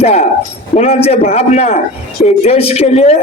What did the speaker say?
ওনার যে ভাবনা এই দেশকে নিয়ে।